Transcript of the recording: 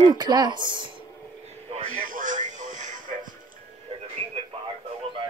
Ooh, class. So our temporary solution is this. There's a music box over by